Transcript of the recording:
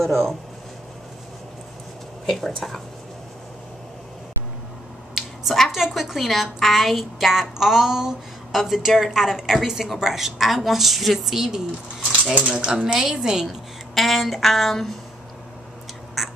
Little paper towel. So after a quick cleanup, I got all of the dirt out of every single brush. I want you to see these. They look amazing. And